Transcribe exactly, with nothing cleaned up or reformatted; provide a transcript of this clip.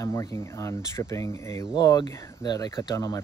I'm working on stripping a log that I cut down on my